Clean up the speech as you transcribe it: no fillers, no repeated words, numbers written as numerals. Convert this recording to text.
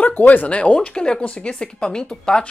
Outra coisa, né? Onde que ela ia conseguir esse equipamento tático?